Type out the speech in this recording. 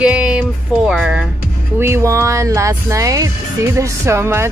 Game 4. We won last night. See, there's so much.